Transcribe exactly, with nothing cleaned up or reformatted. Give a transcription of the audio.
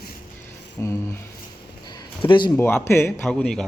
음, 그 대신 뭐 앞에 바구니가.